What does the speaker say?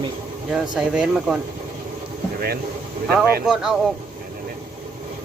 เดี๋ยวใส่แหวนมาก่อน แหวน เอาออกก่อนเอาออก เนี่ย